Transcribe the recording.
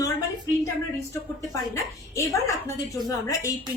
Normally print আমরা restock করতে পারি না, এবার আপনাদের জন্য আমরা এই।